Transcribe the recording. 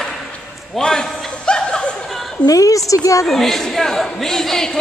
1. Knees together. Knees together. Knees in.